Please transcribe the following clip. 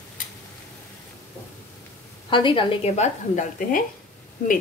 हल्दी डालने के बाद हम डालते हैं मिर्च।